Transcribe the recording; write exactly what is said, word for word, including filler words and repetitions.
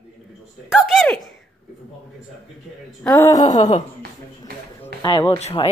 Go get it! Oh, I will try.